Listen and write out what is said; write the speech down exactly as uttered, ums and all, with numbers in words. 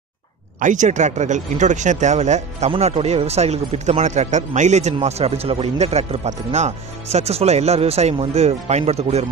ஐச்சர் டிராக்டர்கள் இன்ட்ரோடக்ஷனே தேவையில்ல. தமிழ்நாட்டுடைய விவசாயிகளுக்கு பிடித்தமான tractor mileage and master அப்படின்னு சொல்லக்கூடிய இந்த டிராக்டர் பார்த்தீங்கன்னா சக்ஸஸ்ஃபுல்லாக எல்லா விவசாயியும் வந்து பயன்படுத்தக்கூடிய ஒரு.